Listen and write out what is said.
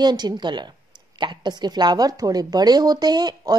In colour. Cactus के flower थोड़े बड़े होते हैं और।